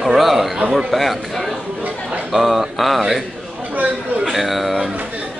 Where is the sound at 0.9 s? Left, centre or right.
Centre.